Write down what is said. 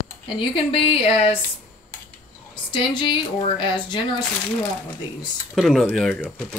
And you can be as stingy or as generous as you want with these. Put another, yeah, there you go. Put